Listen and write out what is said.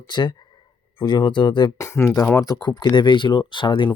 হচ্ছে। পুজো হতে হতে তো আমার তো খুব খিদে পেয়েছিলো সারাদিন।